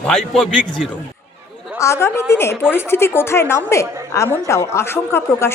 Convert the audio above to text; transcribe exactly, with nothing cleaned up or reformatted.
ভাইপো big zero. আগামী দিনে পরিস্থিতি কোথায় নামবে, এমনটাও আশঙ্কা প্রকাশ।